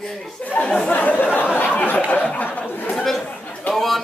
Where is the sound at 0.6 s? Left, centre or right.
Left.